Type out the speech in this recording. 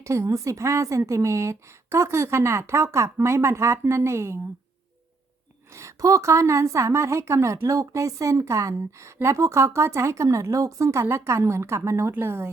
ถึง 15 เซนติเมตร ก็คือขนาดเท่ากับไม้บรรทัดนั่นเอง พวกเขานั้นสามารถให้กำเนิดลูกได้เช่นกัน และพวกเขาก็จะให้กำเนิดลูกซึ่งกันและกันเหมือนกับมนุษย์เลย